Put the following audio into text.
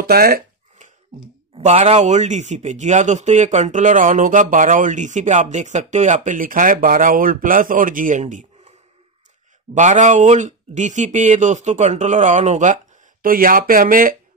होता है 12 volt DC पे। जी हाँ दोस्तों, ये कंट्रोलर ऑन होगा 12 वोल्ट डीसी पे। आप देख सकते हो यहाँ पे लिखा है 12 वोल्ट प्लस और GND। 12 volt DC पे ये दोस्तों कंट्रोलर ऑन होगा। तो यहाँ पे हमें